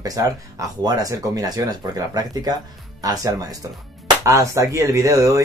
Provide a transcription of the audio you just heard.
Empezar a jugar, a hacer combinaciones, porque la práctica hace al maestro. Hasta aquí el video de hoy.